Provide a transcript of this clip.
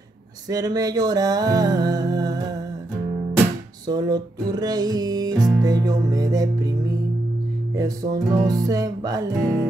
Hacerme llorar. Solo tú reíste, yo me deprimí. Eso no se vale.